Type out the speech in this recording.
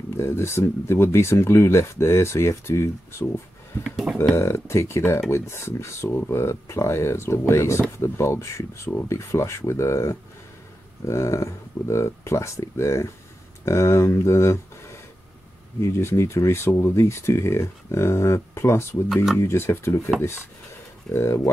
There would be some glue left there, so you have to sort of take it out with some sort of pliers, or the base of the bulb should sort of be flush with a plastic there. And you just need to resolder these two here. Plus would be you just have to look at this.